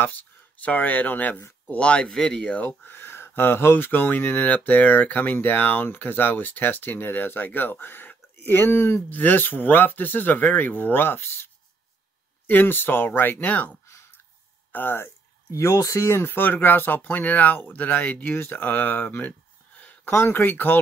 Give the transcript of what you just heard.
Sorry, I don't have live video. Hose going in and up there, coming down, because I was testing it as I go. In this rough, this is a very rough install right now. You'll see in photographs, I'll point it out that I had used concrete.